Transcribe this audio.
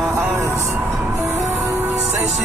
Eyes. Say she.